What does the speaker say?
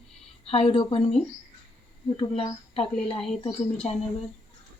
हा व्हिडिओ पण मी यूट्यूबला टाकलेला आहे, तर तुम्ही चॅनलवर.